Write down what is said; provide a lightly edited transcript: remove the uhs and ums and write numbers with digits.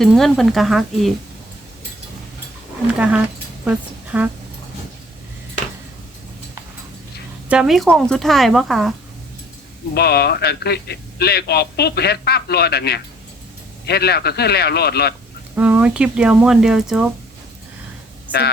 ขึ้นเงินเพิ่นก็หักอีก เพิ่นก็หักเพิ่นหัก จะมีโค้งสุดท้ายบ่คะ บ่คือเลขออกปุ๊บเฮ็ดปั๊บโลดอันเนี้ยเฮ็ดแล้วก็คือแล้วโลดโลด อ๋อ คลิปเดียวม้วนเดียวจบ จ้า